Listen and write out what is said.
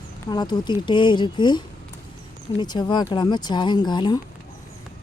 மழை தூத்திக்கிட்டே இருக்குது. இன்னும் செவ்வாய்க்கிழமை சாயங்காலம்.